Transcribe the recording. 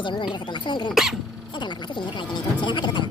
이제 물건을 밀어서 또 맞추는 그런 센터를 맞출 수 있는 역할을 하기 때문에 조금 최대한 아껴뒀다가.